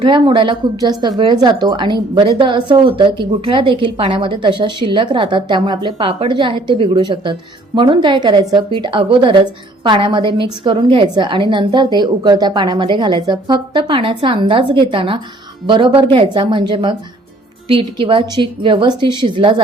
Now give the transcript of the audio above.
गुठळ्या मोडायला खूप जास्त वेळ जातो आणि बरेचदा असं होतं की गुठळ्या देखील पाण्यामध्ये तशाच शिल्लक राहतात, त्यामुळे आपले पापड जे आहेत ते बिघडू शकतात. म्हणून काय करायचं, पीठ अगोदरच पाण्यामध्ये मिक्स करून घ्यायचं आणि नंतर ते उकळत्या पाण्यामध्ये घालायचं. फक्त पाण्याचा अंदाज घेताना बरोबर घ्यायचा, म्हणजे मग पीठ किंवा चीक व्यवस्थित शिजला जातो.